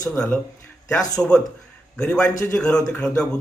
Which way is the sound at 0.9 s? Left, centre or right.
Left.